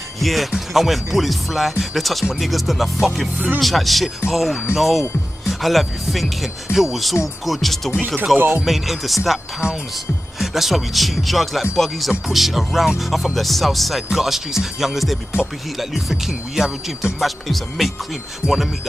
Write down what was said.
Yeah, and when bullets fly, they touch my niggas, then I fucking flew chat shit. Oh no, I love you thinking it was all good just a week ago. Main aim to stack pounds. That's why we cheat drugs like buggies and push it around. I'm from the south side, gutter streets. Youngers, they be poppy heat like Luther King. We have a dream to mash papes and make cream. Wanna meet the